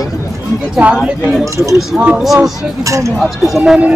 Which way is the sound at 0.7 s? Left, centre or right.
Centre.